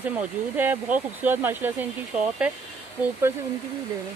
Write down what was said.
से मौजूद है। बहुत खूबसूरत माशाल्लाह से इनकी शॉप है, वो ऊपर से उनकी भी ले लें।